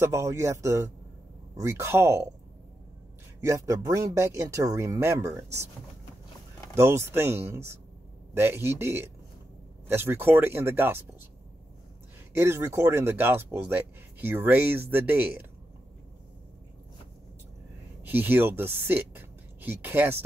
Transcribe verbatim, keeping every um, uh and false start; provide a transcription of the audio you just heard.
Of all, you have to recall. You have to bring back into remembrance those things that he did. That's recorded in the Gospels. It is recorded in the Gospels that he raised the dead. He healed the sick. He cast